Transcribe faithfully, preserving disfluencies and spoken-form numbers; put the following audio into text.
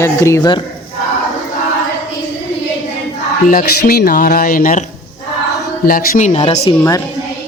Hayagreevar, Lakshmi Narayanar, Lakshmi Narasimhar.